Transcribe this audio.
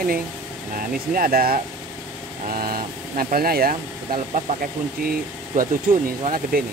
Ini. Nah, ini sini ada nempelnya ya. Kita lepas pakai kunci 27 nih, soalnya gede nih.